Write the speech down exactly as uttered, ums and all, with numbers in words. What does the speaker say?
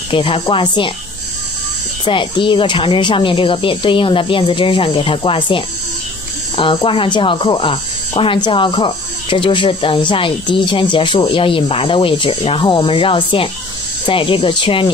给它挂线，在第一个长针上面这个辫对应的辫子针上给它挂线，呃，挂上记号扣啊，挂上记号扣，这就是等一下第一圈结束要引拔的位置。然后我们绕线，在这个圈里。